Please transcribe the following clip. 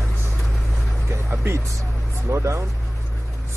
Okay, a bit. Slow down.